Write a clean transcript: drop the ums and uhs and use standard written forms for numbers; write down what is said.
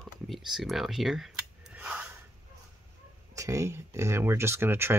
Let me zoom out here. Okay, and we're just going to try